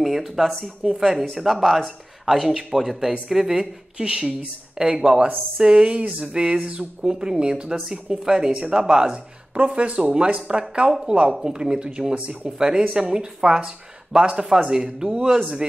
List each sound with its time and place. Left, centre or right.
0.0 s speech: centre
0.5 s speech: centre
0.9 s speech: centre
7.7 s speech: centre
8.1 s speech: centre